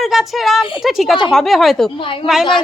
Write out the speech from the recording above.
গাছের আম, আচ্ছা ঠিক আছে, হবে হয়তো। মাইমার।